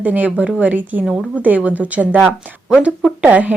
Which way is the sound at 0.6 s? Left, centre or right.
Right.